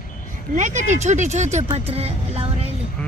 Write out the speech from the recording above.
नाही का ते छोटे छोटे पत्र लावून राहिले.